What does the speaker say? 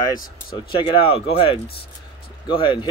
Guys. So check it out. Go ahead and hit.